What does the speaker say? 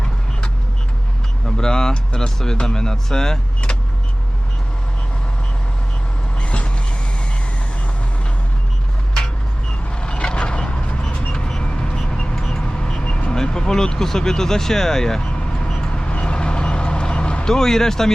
Dobra, teraz sobie damy na C. No i powolutku sobie to zasieję. Tu i reszta mi.